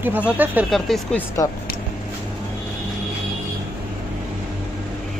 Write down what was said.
फंसाते फिर करते इसको स्टार्ट।